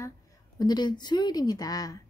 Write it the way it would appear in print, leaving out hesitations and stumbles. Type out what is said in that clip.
오늘은 수요일입니다.